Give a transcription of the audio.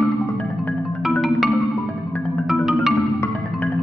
(no speech)